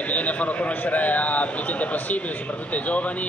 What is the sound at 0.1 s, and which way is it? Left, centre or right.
Speech, left.